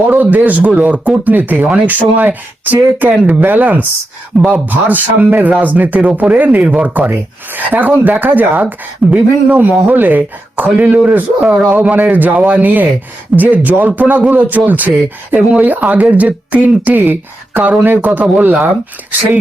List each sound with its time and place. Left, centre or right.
0.1 s speech: right
8.6 s speech: right